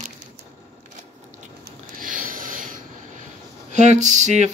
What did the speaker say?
Let's see if